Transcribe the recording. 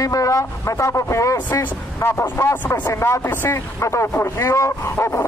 Σήμερα, μετά από πιέσεις, να αποσπάσουμε συνάντηση με το Υπουργείο, όπου